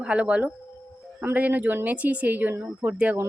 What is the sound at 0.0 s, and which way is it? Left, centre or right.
A woman's voice, centre.